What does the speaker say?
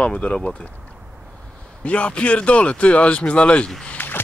Mamy do roboty. Ja pierdolę, ty, a żeśmy znaleźli.